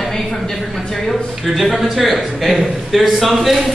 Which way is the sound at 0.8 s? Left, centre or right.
Centre.